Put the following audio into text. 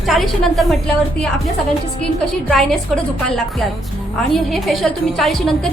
40 नंतर म्हटल्यावरती आपल्या सगळ्यांची स्किन कशी ड्रायनेसकडे झुकायला लागते आणि हे फेशियल तुम्ही 40 नंतर.